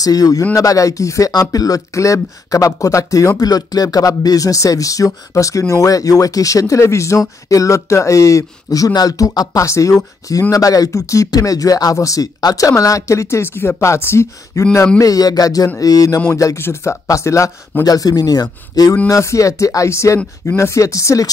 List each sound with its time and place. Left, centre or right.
0.0 s speech: left
15.0 s speech: left
16.5 s speech: left
17.8 s speech: left
19.0 s speech: left